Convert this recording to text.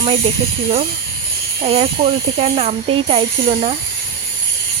আমায় দেখেছিল, তাই আর কোল থেকে আর নামতেই চাইছিল না।